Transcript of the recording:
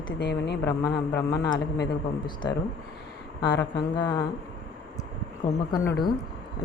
దేవిని బ్రహ్మ నాలుక మీదకు పంపిస్తారు. ఆ రకంగా కుంభకర్ణుడు.